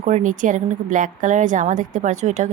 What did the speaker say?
করে নিচ্ছি। আর এখানে ব্ল্যাক কালারের জামা দেখতে পাচ্ছ, এটাও।